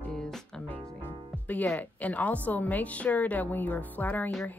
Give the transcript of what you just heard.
is amazing. But yeah, and also make sure that when you are flat ironing your